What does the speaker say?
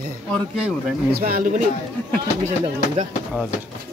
अरू केही हुँदैन। यसमा आलु पनि मिसाइदिँदा हुन्छ। हजुर।